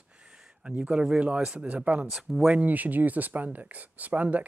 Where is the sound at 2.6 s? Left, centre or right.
Right.